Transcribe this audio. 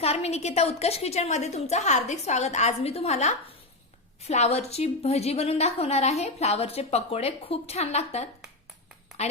नमस्कार, मी निकिता, उत्कर्ष किचन मध्ये तुमचं हार्दिक स्वागत. आज मी तुम्हाला फ्लावरची भजी बनवून दाखवणार आहे. फ्लावरचे पकोडे खूप छान लागतात. आणि